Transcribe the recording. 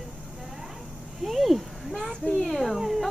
Hey, Matthew.